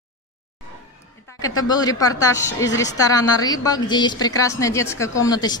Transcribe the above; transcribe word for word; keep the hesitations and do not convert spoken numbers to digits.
Итак, это был репортаж из ресторана «Рыба», где есть прекрасная детская комната с